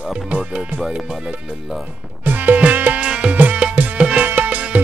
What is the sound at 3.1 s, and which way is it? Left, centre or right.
Music, right.